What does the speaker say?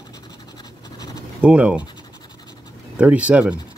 Uno. 37.